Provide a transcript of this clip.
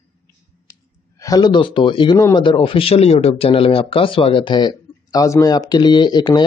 Hello दोस्तों, IGNOU mother official YouTube channel में आपका स्वागत है। आज मैं आपके लिए एक नया